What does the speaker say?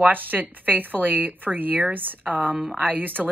Watched it faithfully for years. I used to